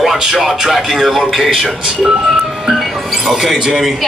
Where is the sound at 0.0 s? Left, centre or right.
Centre.